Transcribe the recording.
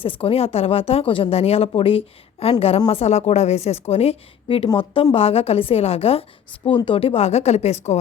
వేసేసుకొని ఆ తర్వాత కొంచెం ధనియాల పొడి అండ్ గరం మసాలా కూడా వేసేసుకొని వీటి మొత్తం బాగా కలిసేలాగా స్పూన్ తోటి బాగా కలిపేసుకోవాలి.